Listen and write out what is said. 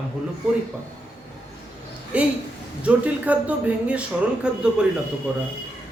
হলো পরিপাক। এই জটিল খাদ্য ভেঙে সরল খাদ্য পরিণত করা।